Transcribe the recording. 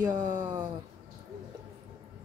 Ya.